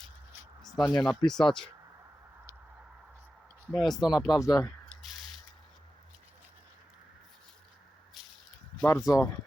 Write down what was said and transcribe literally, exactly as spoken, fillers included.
W stanie napisać, bo jest to naprawdę bardzo.